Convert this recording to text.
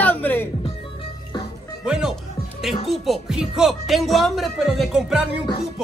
Hambre. Bueno, te escupo, hip hop. Tengo hambre, pero de comprarme un cupo.